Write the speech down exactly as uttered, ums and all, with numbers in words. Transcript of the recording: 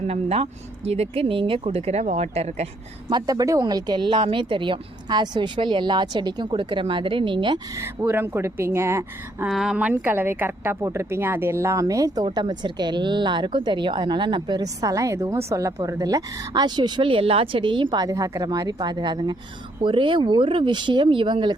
தான் இதுக்கு நீங்கள் கொடுக்குற வாட்டருக்கு. மற்றபடி உங்களுக்கு எல்லாமே தெரியும். ஆஸ் யூஷுவல் எல்லா செடிக்கும் கொடுக்குற மாதிரி நீங்கள் உரம் கொடுப்பீங்க, மண் கலவை கரெக்டாக போட்டிருப்பீங்க. அது எல்லாமே தோட்டம் வச்சுருக்க எல்லாருக்கும் தெரியும். அதனால் நான் பெருசாலாம் எதுவும் சொல்ல போகிறதில்ல. ஆஸ் யூஷுவல் எல்லா செடியையும் பாதுகாக்கிற மாதிரி பாதுகாதுங்க. ஒரே ஒரு விஷயம் இவங்களுக்கு.